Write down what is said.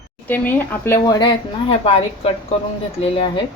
इथे मी आपल्या वड्या आहेत ना, ह्या बारीक कट करून घेतलेल्या आहेत.